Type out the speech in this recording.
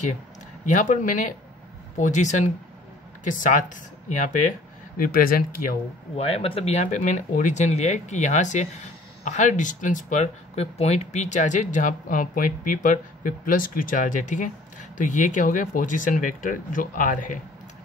यहाँ पर मैंने पोजीशन के साथ यहाँ पे रिप्रेजेंट किया हुआ है, मतलब यहाँ पे मैंने ओरिजिन लिया है कि यहाँ से are distance पर कोई point P charge है, जहाँ पॉइंट पी पर कोई plus Q charge है, ठीक है। तो ये क्या हो गया, पोजीशन वेक्टर जो आर है।